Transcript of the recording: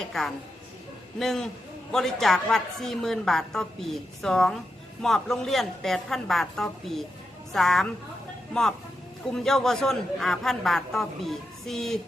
การ 1. บริจาควัด 40,000 บาทต่อปี 2. มอบโรงเรียน 8,000 บาทต่อปี 3. มอบกลุ่มเยาวชน 5,000 บาทต่อปี 4.